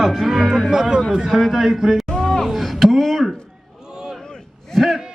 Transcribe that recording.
줄을 사회자의 구랭 둘, 셋.